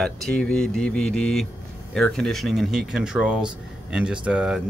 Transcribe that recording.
Got TV, DVD, air conditioning and heat controls, and just a